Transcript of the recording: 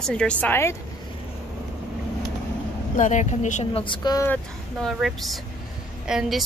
Passenger side, leather condition looks good, no rips. And this